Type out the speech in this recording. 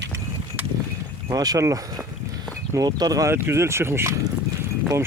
Maşallah. Nohutlar gayet güzel çıkmış.